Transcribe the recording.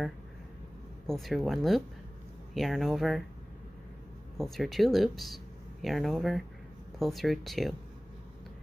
Pull through one loop, yarn over, pull through two loops, yarn over, pull through two.